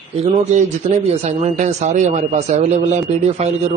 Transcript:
इग्नू के जितने भी असाइनमेंट हैं सारे हमारे पास अवेलेबल हैं पीडीएफ फाइल के रूप।